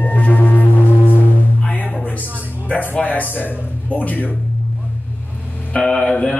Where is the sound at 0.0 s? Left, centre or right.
Left.